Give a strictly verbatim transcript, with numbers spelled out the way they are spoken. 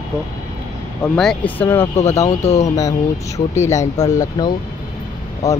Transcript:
को। और मैं इस समय आपको बताऊं तो मैं हूँ छोटी लाइन पर लखनऊ और।